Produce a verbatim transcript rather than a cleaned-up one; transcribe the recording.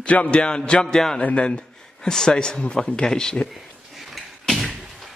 Jump down, jump down, and then say some fucking gay shit.